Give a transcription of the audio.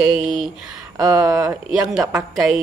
Yang nggak pakai.